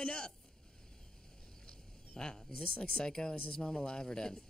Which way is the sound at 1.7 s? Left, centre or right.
Centre.